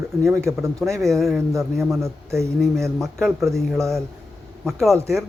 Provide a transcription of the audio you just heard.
நியமிக்கப்படும் துணைவேந்தர் நியமனத்தை இனிமேல் மக்கள் பிரதிநிதிகளால் மக்களால்.